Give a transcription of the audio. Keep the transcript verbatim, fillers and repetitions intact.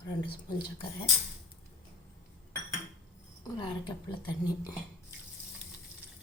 ரெண்டு ஸ்பூன் சர்க்கரை, ஒரு அரை கப்பில் தண்ணி.